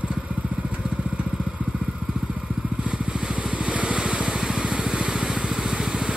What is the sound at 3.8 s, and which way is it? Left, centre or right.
Vehicle, right.